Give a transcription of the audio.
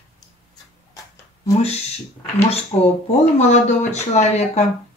Мужского пола, молодого человека.